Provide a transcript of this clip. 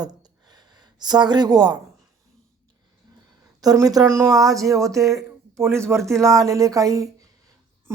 सागरी गोवा. तर मित्रांनो, आज हे होते पोलीस भरतीला आलेले काही.